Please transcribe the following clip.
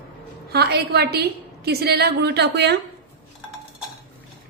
हा एक वाटी किसलेला गूळ टाकूया.